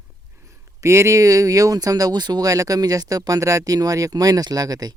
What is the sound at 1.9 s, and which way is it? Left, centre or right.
Speech, right.